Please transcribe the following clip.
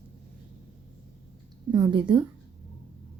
ನೋಡಿದು.